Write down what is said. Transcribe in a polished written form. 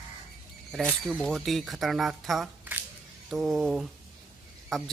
Rescue बहुत ही ख़तरनाक था। तो अब।